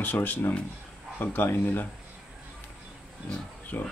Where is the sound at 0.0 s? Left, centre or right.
Left.